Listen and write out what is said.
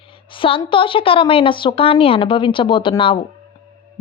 సంతోషకరమైన సుఖాన్ని అనుభవించబోతున్నావు.